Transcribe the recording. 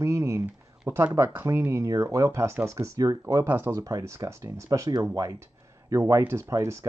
We'll talk about cleaning your oil pastels, because your oil pastels are probably disgusting, especially your white. Your white is probably disgusting.